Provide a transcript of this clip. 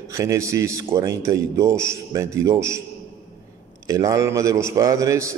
Génesis 42, 22. El alma de los padres